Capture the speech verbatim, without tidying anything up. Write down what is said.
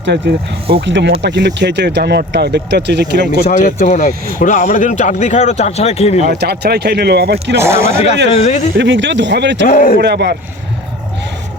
ও কিন্তু মদটা কিন্তু খেয়েছে জানোয়ারটা, দেখতে পাচ্ছি যে কিরকম করছে। নেশা হয়ে যাচ্ছে মনে হয়। ওরা আমরা যেরকম চাট দিয়ে খাই, ওরা চাট ছাড়া খেয়ে নিল। আর চাট ছাড়াই খেয়ে নিলো আবার কিরকম আমার দিকে আসছে, দেখেছিস? এই মুখ থেকে ধোয়া বেরোচ্ছে পরে আবার।